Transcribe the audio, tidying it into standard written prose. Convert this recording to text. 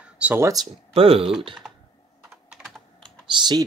So let's boot C